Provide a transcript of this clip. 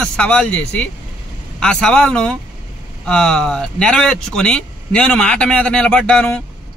సవాల్ చేసి ఆ సవాల్ను నెరవేర్చుకొని నేను మాట మీద నిలబడ్డాను.